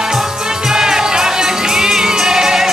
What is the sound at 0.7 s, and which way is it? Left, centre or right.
Music, centre.